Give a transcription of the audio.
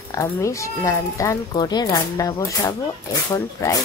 আমি স্নান টান করে রান্না বসাবো। এখন প্রায়